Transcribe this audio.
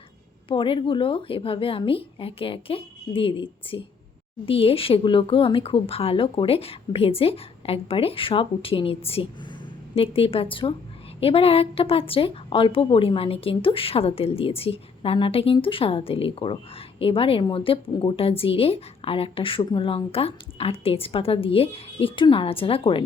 পরেরগুলো এভাবে আমি একে একে দিয়ে দিচ্ছি। দিয়ে সেগুলোকেও আমি খুব ভালো করে ভেজে একবারে সব উঠিয়ে নিচ্ছি। দেখতেই পাচ্ছ। এবার আর একটা পাত্রে অল্প পরিমাণে কিন্তু সাদা তেল দিয়েছি। রান্নাটা কিন্তু সাদা তেলেই করো। এবার এর মধ্যে গোটা জিরে আর একটা শুকনো লঙ্কা আর তেজপাতা দিয়ে একটু নাড়াচাড়া করে।